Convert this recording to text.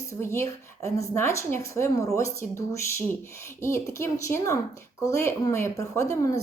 Своїх назначеннях, в своєму рості душі. І таким чином, коли ми приходимо на